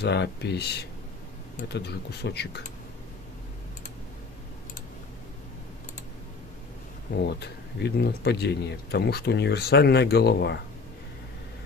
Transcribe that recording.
Запись. Этот же кусочек. Вот. Видно падение, потому что универсальная голова.